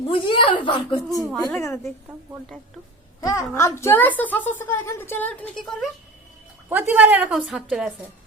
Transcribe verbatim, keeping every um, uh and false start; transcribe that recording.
বুঝিয়ে আমি পার করছি। ভালো লাগে না দেখতাম কোনটা একটু। হ্যাঁ, আর চলে আসছে সাপ সাপ করে এখান থেকে চলে আসলে তুমি কি করবে? প্রতিবার এরকম সাপ চলে আসে।